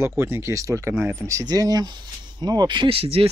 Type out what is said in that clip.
Подлокотник есть только на этом сиденье. Но вообще сидеть.